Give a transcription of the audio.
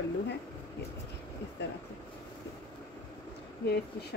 पल्लू है, ये देखिए इस तरह से। ये इसकी।